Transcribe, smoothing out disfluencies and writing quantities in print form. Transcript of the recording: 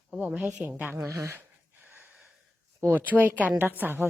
เขาบอกไม่ให้เสียงดังนะคะ โปรดช่วยกันรักษาความ